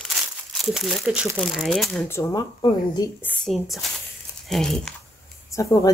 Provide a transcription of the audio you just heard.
كيف ما كتشوفوا معايا ها نتوما، وعندي السينته ها هي صافي.